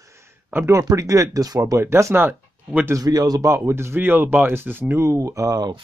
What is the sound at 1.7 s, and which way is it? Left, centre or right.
Speech, right.